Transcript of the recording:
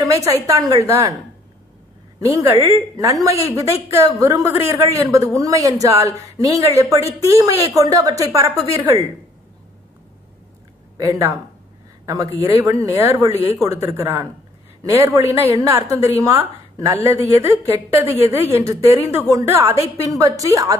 சைத்தான்கள் தான். நீங்கள் நன்மையை விதைக்க விரும்புகிறீர்கள் என்பது உண்மை என்றால் நீங்கள் எப்படி தீமையை கொண்டு அவற்றை பரப்புவீர்கள்? வேண்டாம். நமக்கு இறைவன் நேர்வழியை கொடுத்திருக்கிறான். நேர்வழினா என்ன அர்த்தம் தெரியுமா? நல்லது எது கெட்டது எது என்று தெரிந்து கொண்டு அதை பின்பற்றி.